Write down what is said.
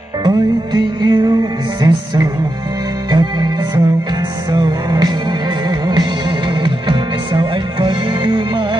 Ôi tình yêu Giêsu thật dòng sâu, tại sao anh vẫn cứ mãi.